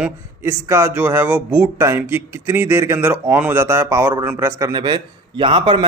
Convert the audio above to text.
इसका जो है वो बूट टाइम की कितनी देर के अंदर ऑन हो जाता है power button press करने पे। यहाँ पर।